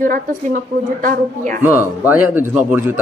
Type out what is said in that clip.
750 juta rupiah. Nah, banyak 750 juta.